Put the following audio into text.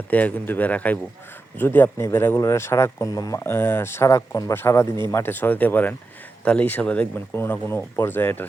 কিন্তু ভেড়া খাইব। যদি আপনি ভেড়াগুলো সারাক্ষণ বা সারাদিন এই মাঠে চড়াইতে পারেন, তাহলে ইনশাল্লাহ দেখবেন কোনো না কোনো পর্যায়ে এটা।